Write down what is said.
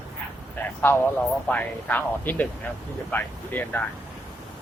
แต่เข้าแล้วเราก็ไปทางออกที่1นะครับที่จะไปอิมพีเรียลได้